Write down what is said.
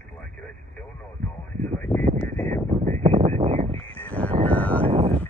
And